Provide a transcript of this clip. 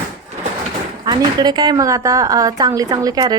आणि इकडे काय मग आता चांगली चांगली कॅरेट.